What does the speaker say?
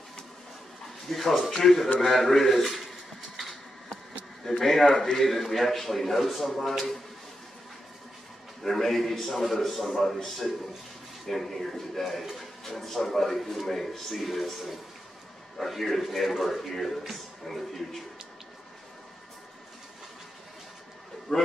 Because the truth of the matter is, it may not be that we actually know somebody. There may be some of those somebody sitting in here today, and somebody who may see this and or hear this in the future.